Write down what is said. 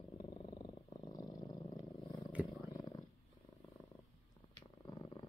Goodbye.